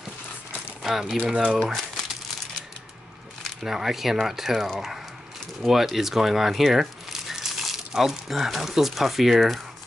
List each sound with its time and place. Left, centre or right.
1.2 s speech: right
1.6 s crumpling: centre
3.6 s speech: centre